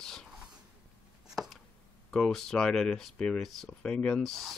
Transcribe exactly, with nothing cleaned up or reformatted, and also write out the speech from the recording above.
Ghost Rider Spirits of Vengeance.